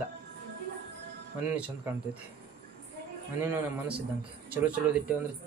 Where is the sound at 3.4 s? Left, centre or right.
Centre.